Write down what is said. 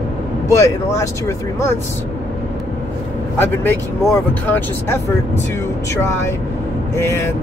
But in the last 2 or 3 months, I've been making more of a conscious effort to try and